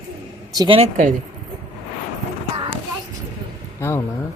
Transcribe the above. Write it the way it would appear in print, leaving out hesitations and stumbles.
Chicken ఎక్కడిది? అవునా?